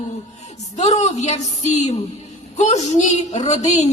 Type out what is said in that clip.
Здоров'я всім, кожній родині.